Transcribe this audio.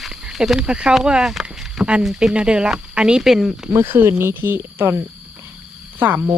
ไปเบิ่งพาข้าวว่า อันเป็นแนวเดอละ อันนี้เป็นเมื่อคืนนี้ที่ตอน 3 โมง